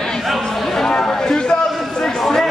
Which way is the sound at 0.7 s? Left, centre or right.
Centre.